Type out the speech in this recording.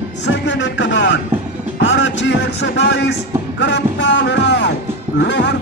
Second in command आरक्षी 122 Karampal Oraon, Lohar.